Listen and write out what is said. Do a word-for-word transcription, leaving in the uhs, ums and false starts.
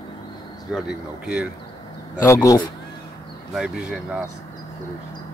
Zbiornik no kill. Rogów. Najbliżej, najbliżej nas, który